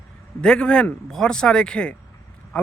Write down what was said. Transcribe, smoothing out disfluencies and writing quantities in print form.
দেখবেন ভরসা রেখে।